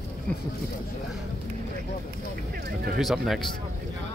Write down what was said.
Okay, who's up next?